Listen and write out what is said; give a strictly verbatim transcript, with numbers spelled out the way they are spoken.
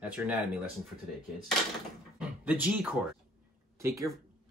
That's your anatomy lesson for today, kids. The G chord. Take your